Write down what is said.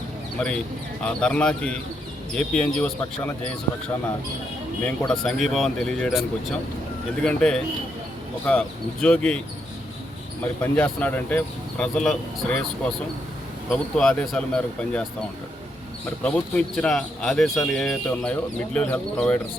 మరి ఆ ధర్నాకి AP NGOs పక్షాన, జేఏసీ పక్షాన మేము కూడా సంఘీభావం తెలియజేయడానికి వచ్చాం. ఎందుకంటే ఒక ఉద్యోగి మరి పనిచేస్తున్నాడంటే ప్రజల శ్రేయస్సు కోసం ప్రభుత్వ ఆదేశాల మేరకు పనిచేస్తూ ఉంటాడు. మరి ప్రభుత్వం ఇచ్చిన ఆదేశాలు ఏవైతే ఉన్నాయో mid level health providers.